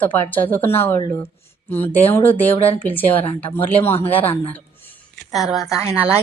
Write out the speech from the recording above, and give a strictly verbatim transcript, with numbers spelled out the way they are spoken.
పాటు చదువుకున్న వాళ్ళు దేవుడు దేవుడు అని పిలిచేవారంట మురళీమోహన్ గారు అన్నారు. తర్వాత ఆయన అలా.